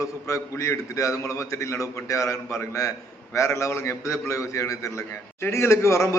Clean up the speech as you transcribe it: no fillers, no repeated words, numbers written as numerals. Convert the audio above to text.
சூப்பராக குழி எடுத்துட்டு அது மூலமாக செடிகள் நடவு பண்ணிட்டே வராங்கன்னு பாருங்களேன். வேற லெவலுங்க. எப்படி பிள்ளை யோசிச்சாங்கன்னு தெரியலங்க. செடிகளுக்கு வரும்போது.